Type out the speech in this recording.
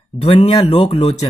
ध्वनिया लोक लोचन।